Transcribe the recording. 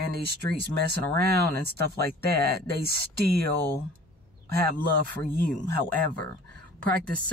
In these streets messing around and stuff like that, they still have love for you. However, practice.